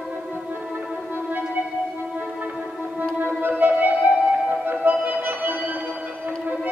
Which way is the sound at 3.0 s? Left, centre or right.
Right.